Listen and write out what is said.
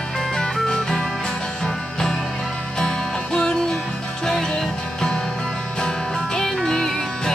I wouldn't trade it for anything.